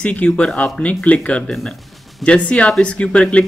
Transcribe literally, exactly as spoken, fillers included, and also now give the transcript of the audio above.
इसी के ऊपर आपने क्लिक कर देना है। जैसे ही आप इसके ऊपर क्लिक